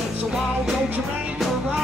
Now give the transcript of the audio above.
So why don't you make her?